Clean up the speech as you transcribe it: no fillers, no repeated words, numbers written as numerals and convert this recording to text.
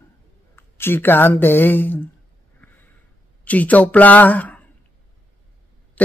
Tsis kav ntev, tsis tsau plab.